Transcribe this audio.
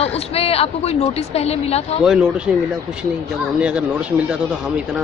उसमें आपको कोई नोटिस पहले मिला था? कोई नोटिस नहीं मिला, कुछ नहीं। जब हमने अगर नोटिस मिलता था तो हम इतना।